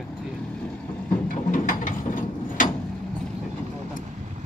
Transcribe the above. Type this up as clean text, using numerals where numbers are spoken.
Sitten.